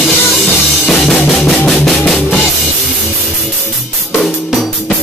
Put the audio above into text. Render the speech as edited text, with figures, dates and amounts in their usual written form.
(no speech)